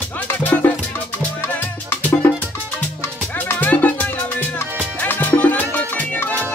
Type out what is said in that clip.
No te cases si no puedes. Que mejor pasar la vida enamorándose que va.